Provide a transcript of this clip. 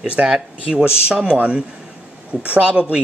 Is that he was someone who probably